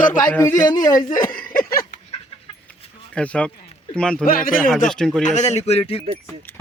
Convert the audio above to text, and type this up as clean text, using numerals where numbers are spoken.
ভাই ভিডিও নিয়ে আইছে। এই চাওক কিমান ধুনীয়াকৈ হাৰ্ভেষ্টিং কৰি আছে। ঠিক।